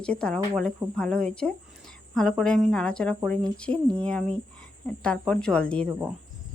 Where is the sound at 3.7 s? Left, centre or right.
Centre.